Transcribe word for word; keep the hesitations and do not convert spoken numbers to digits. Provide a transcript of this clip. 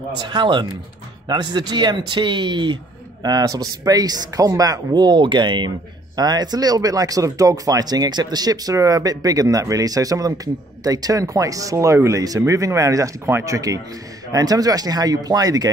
Talon. Now this is a G M T uh, sort of space combat war game. Uh, it's a little bit like sort of dogfighting, except the ships are a bit bigger than that really, so some of them can, they turn quite slowly, so moving around is actually quite tricky. And in terms of actually how you play the game,